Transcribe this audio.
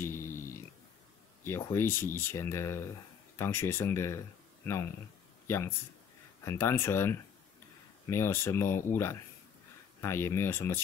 也回忆起以前的当学生的那种样子，很单纯，没有什么污染，那也没有什么。